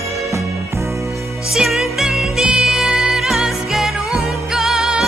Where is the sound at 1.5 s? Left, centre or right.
Centre.